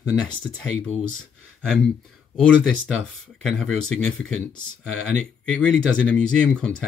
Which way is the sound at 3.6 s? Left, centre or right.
Centre.